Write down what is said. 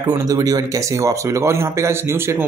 To another video and कैसे हो आप सभी लोग। और यहाँ पे guys new state.